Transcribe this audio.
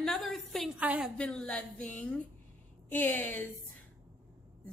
Another thing I have been loving is